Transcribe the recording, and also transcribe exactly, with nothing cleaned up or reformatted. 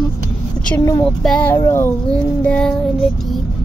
What you know about rolling down in the deep?